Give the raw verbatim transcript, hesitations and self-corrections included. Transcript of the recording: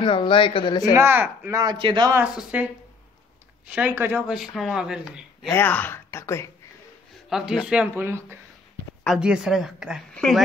Like odolese. Na, na, će dava so se. Šaj ka džao ka šinama verde. Ja, tako je. Avdi sujem polnok. Avdi je sreda, kraj.